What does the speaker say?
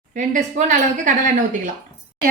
2 spoon அளவுக்கு கடலை எண்ணெய் ஊற்றிக்கலாம்.